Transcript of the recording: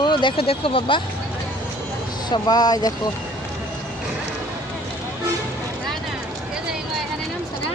ও দেখো দেখো বাবা, সবাই দেখো।